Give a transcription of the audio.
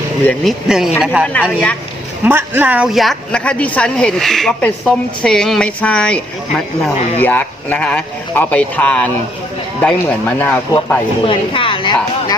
เหลือนิดนึงนะคะ อันนี้มะนาวยักษ์นะคะดิฉันเห็นคิดว่าเป็นส้มเช้งไม่ใช่มะนาวยักษ์นะคะ เอาไปทาน ได้เหมือนมะนาวทั่วไปเลย เหมือนค่ะแล้ว ค่ะ แล้ว